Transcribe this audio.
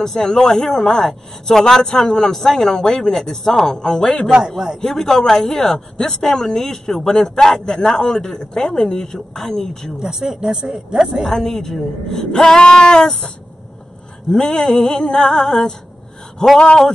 I'm saying, Lord, here am I. So a lot of times when I'm singing, I'm waving at this song. I'm waving. Right. Here we go right here. This family needs you. But in fact, that not only the family needs you, I need you. That's it. That's it. That's it. I need you. Pass me not, oh.